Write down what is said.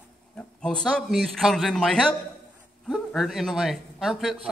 Yep. Post up, knee comes into my hip, or into my armpit.